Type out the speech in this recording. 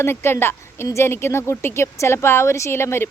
നിൽക്കണ്ട. ഇനി ജനിക്കുന്ന കുട്ടിക്കും ചിലപ്പോൾ ആ ഒരു ശീലം വരും.